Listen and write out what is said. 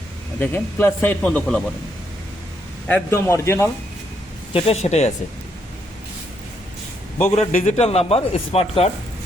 দেখেন, clutch side পর্যন্ত খোলা পড়েনি, একদম অরিজিনাল যেটা সেটাই আছে। বগুড়ার digital number, smart card.